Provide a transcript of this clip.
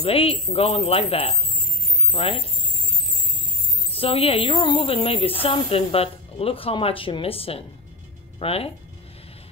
They going like that, right? So yeah, you're removing maybe something, but look how much you're missing, right?